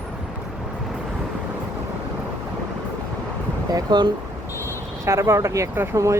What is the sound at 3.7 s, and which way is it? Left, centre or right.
Speech, right.